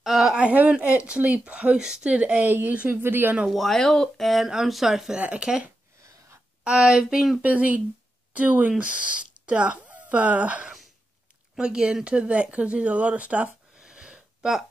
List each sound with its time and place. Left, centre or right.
0.0 s a sound: centre
0.4 s speech: right
2.4 s a woman's voice: right
3.4 s speech: centre
5.4 s speech: centre
6.8 s speech: centre
7.4 s speech: right
8.7 s speech: right
11.5 s speech: centre